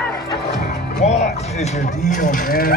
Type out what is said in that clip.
What is your deal, man?